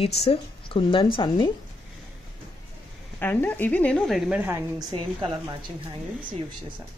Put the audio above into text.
Beads, కుందన్స్ అన్నీ. And ఇవి నేను readymade hangings, same colour matching hangings use చేశాను.